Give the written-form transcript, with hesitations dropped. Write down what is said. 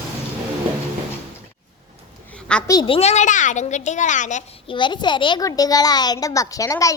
അപ്പൊ ഇത് ഞങ്ങളുടെ ആടുംകുട്ടികളാണ്. ഇവർ ചെറിയ കുട്ടികളായതുകൊണ്ട് ഭക്ഷണം.